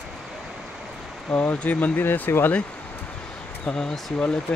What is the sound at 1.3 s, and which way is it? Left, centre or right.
Speech, left.